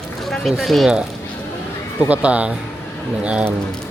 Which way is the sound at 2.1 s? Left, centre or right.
Centre.